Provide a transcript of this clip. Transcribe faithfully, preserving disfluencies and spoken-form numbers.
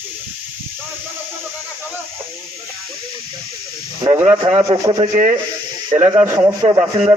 মগরা থানার পক্ষ থেকে এলাকার সমস্ত বাসিন্দা।